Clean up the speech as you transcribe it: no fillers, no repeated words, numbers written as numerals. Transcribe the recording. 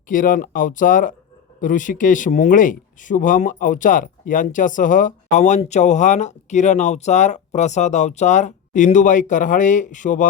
किरण अवचार, ऋषिकेश मुंगळे, शुभम अवचार यांच्यासह पवन चौहान, किरण अवचार, प्रसाद अवचार, इंदुबाई करहाळे, शोभा.